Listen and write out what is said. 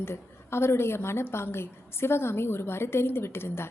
அவருடைய மனப்பாங்கை சிவகாமி ஒருவாறு தெரிந்து விட்டிருந்தாள்.